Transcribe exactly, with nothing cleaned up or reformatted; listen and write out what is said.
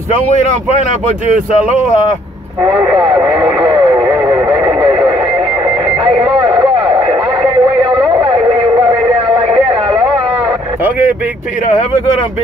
Don't wait on pineapple juice. Aloha. One five, Hey, Mark Scott, I can't wait on nobody when you put me down like that. Aloha. Okay, Big Peter. Have a good one, Big.